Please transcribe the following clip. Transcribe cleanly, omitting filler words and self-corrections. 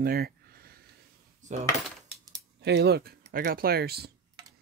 There. So, hey, look, I got pliers.